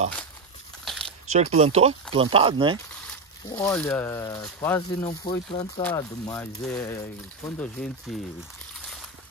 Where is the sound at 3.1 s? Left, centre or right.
Centre.